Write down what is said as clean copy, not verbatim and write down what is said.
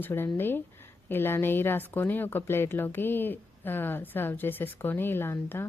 చూడండి, ఇలా నెయ్యి రాసుకొని ఒక ప్లేట్లోకి సర్వ్ చేసేసుకొని ఇలా అంతా.